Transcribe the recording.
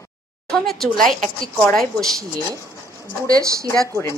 প্রথমে চুলায় একটি কড়াই বসিয়ে গুড়ের শিরা করে।